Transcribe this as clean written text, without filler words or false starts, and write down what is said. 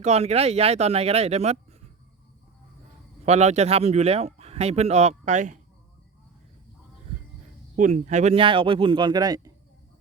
ก่อนก็ได้ ย้ายตอนไหนก็ได้ ได้หมด เพราะเราจะทำอยู่แล้ว ให้เพิ่นออกไป พุ่น ให้เพิ่นย้ายออกไปพุ่นก่อนก็ได้